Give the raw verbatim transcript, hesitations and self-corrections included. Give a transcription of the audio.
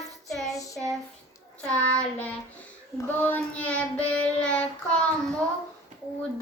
Martwcie się wcale, bo nie byle komu.